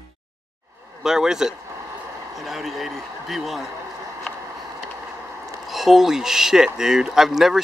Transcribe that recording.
Blair, what is it? An Audi 80 B1. Holy shit, dude. I've never